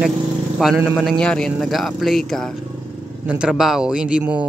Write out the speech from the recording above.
Paano naman nangyari na nag-a-apply ka ng trabaho, hindi mo